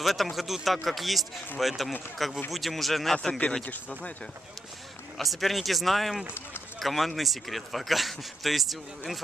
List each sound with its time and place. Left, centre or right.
0.0 s speech: centre
3.6 s speech: left
5.1 s speech: centre